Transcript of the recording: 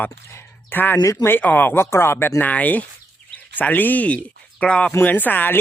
ถ้านึกไม่ออกว่ากรอบแบบไหน สาลี่ กรอบเหมือนสา